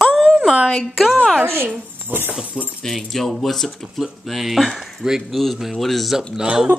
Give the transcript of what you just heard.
Oh my gosh! What's the flip thing? Yo, what's up the flip thing? Rick Guzman, what is up, dog?